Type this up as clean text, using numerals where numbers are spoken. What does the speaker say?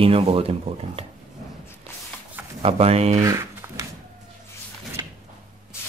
तीनों बहुत इंपॉर्टेंट है। अब आए।